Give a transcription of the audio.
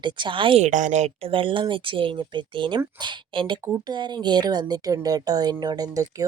ചായ ഇടാനായിട്ട് വെള്ളം വെച്ച് കഴിഞ്ഞപ്പോഴത്തേനും എന്റെ കൂട്ടുകാരൻ കയറി വന്നിട്ടുണ്ട് കേട്ടോ. എന്നോട് എന്തൊക്കെയോ.